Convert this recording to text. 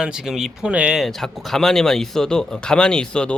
지금 이 폰에 자꾸 가만히만 있어도 가만히 있어도.